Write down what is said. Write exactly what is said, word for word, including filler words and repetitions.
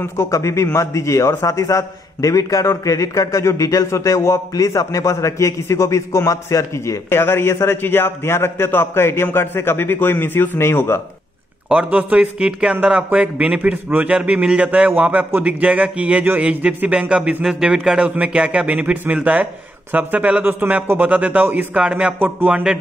को कभी भी मत दीजिए। और साथ ही साथ डेबिट कार्ड और क्रेडिट कार्ड का जो डिटेल्स होते हैं वो आप प्लीज अपने पास रखिए, किसी को भी इसको मत शेयर कीजिए। अगर ये सारी चीजें आप ध्यान रखते हैं तो आपका A T M card से कभी भी कोई मिसयूज नहीं होगा। और दोस्तों इस किट के अंदर आपको एक बेनिफिट्स ब्रोचर भी मिल जाता है, वहां पे आपको दिख जाएगा कि ये जो H D F C bank का business debit card है उसमें क्या क्या बेनिफिट्स मिलता है। सबसे पहले दोस्तों मैं आपको बता देता हूँ, इस कार्ड में आपको दो सौ।